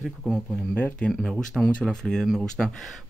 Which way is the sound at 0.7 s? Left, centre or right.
Left.